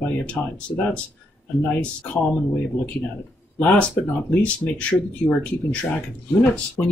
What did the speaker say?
Plenty of time. So that's a nice common way of looking at it. Last but not least, make sure that you are keeping track of units. When